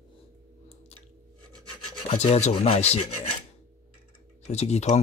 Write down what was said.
啊，这要做有耐性的，所以这支团。